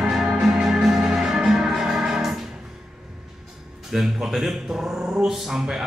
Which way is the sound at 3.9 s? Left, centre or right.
Centre.